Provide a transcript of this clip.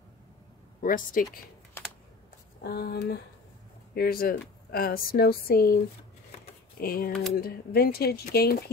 Rustic. Here's a snow scene and vintage game.